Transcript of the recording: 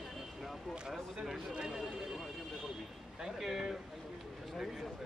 मैं आपको as Thank you.